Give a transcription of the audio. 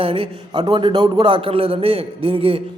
అని అటువంటి డౌట్ కూడా అక్కర్లేదండి. దీనికి.